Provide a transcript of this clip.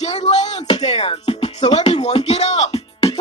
Lance dance. So everyone get up.